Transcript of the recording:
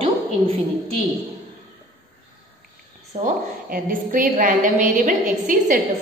To infinity. So, a discrete random variable x is said to